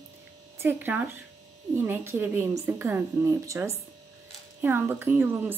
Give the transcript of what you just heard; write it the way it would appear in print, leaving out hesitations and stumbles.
Tekrar yine kelebeğimizin kanadını yapacağız. Hemen bakın yuvamız.